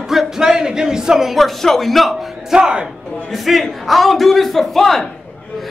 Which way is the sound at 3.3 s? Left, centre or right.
Centre.